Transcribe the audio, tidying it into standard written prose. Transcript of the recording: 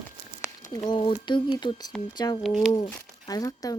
이거 오뚜기도 진짜고 알삭당.